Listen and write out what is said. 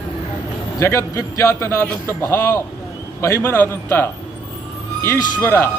ಜಗದ್ವಿಖ್ಯಾತನಾದಂಥ Maha ಮಹಿಮನಾದಂಥ Ishwara.